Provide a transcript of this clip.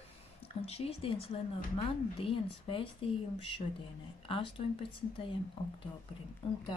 Un šīs dienas Lenormand dienas vēstījums šodienai, 18. Oktobrim. Un tā.